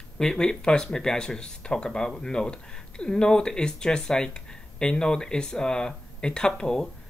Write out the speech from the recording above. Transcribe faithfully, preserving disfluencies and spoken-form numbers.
We, we first maybe I should talk about node. Node is just like a node is a, a tuple.